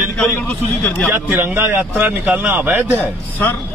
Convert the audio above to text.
अधिकारियों को सूचित कर दिया। क्या तिरंगा यात्रा निकालना अवैध है? सर।